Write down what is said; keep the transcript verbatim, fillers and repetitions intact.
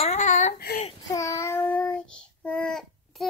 I want.